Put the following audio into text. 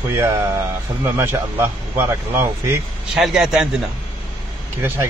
خويا خدمة ما شاء الله وبارك الله فيك. شحال قعدت عندنا؟ كيفاش شحال؟